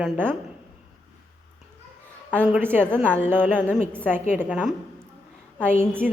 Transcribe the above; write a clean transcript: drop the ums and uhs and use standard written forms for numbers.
ഉണ്ട്. അതും കൂടി ചേർത്ത് നല്ലപോലെ ഒന്ന് മിക്സാക്കി എടുക്കണം. ആ ഇഞ്ചി.